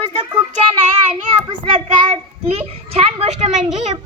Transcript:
पुस्तक खूप छान आहे आणि ह्या पुस्तकातली छान गोष्ट म्हणजे हे.